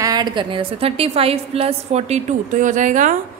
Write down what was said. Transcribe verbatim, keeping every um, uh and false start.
Add करनी है, जैसे thirty five plus forty two तो ये हो जाएगा।